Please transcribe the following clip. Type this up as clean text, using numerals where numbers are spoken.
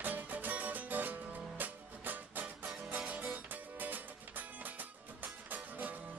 (no speech)